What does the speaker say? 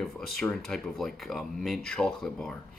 A certain type of like mint chocolate bar.